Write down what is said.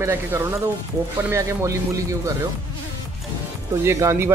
में रह के करो ना, तो ओपन में आके मोली मोली क्यों कर रहे हो? तो ये गांधी।